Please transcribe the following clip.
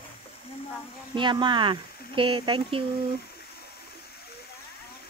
Myanmar. Okay, thank you.